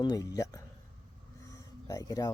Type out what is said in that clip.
ഒന്നും ഇല്ല. ഭയങ്കര.